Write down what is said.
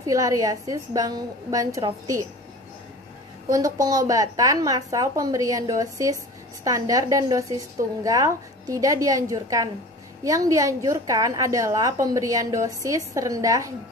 Filariasis bancrofti. Untuk pengobatan massal, pemberian dosis standar dan dosis tunggal tidak dianjurkan. Yang dianjurkan adalah pemberian dosis rendah.